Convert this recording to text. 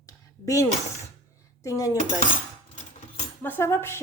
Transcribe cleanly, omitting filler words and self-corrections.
Beans. Tingnan nyo, guys. Masarap siya.